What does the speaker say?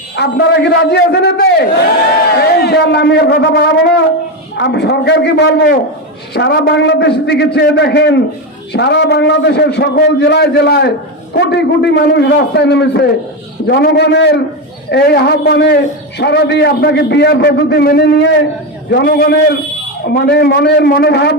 আপনারা কি রাজি আছেন এতে? ইনশাআল্লাহ আমি এর কথা বাড়াবো না। সরকারকে বলবো, সারা বাংলাদেশের দিকে চেয়ে দেখেন, সারা বাংলাদেশের সকল জেলায় জেলায় কোটি কোটি মানুষ রাস্তায় নেমেছে। জনগণের এই আহ্বানে সাড়া দিয়ে আপনাকে পিআর পদ্ধতি মেনে নিয়ে জনগণের মানে মনের মনোভাব।